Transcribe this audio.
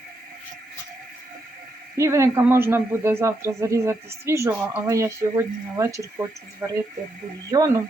Півника можна буде завтра зарізати свіжого, але я сьогодні на вечір хочу зварити бульйону.